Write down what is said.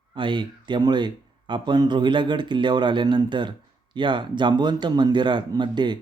आहे. त्यामुळे आपण रोहिलागड किल्ल्यावर आल्यानंतर या जांबुवंत मंदिरामध्ये.